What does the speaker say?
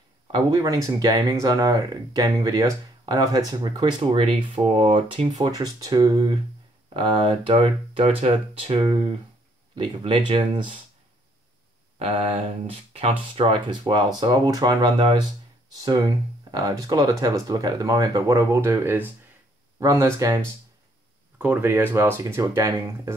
I will be running some gamings, I know, gaming videos. I know I've had some requests already for Team Fortress 2, Dota 2, League of Legends, and Counter-Strike as well. So I will try and run those soon. Just got a lot of tablets to look at at the moment, but what I will do is run those games, record a video as well so you can see what gaming is.